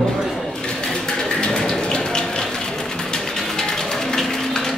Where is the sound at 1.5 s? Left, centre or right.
Left.